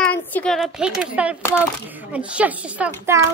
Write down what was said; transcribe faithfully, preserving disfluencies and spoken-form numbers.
And you gotta pick yourself up and shut yourself down.